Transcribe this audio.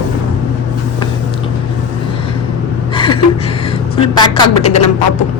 Full pack ಆಗ್ಬಿಟ್ಟಿದೆ ನಮ್ಮ ಪಾಪು.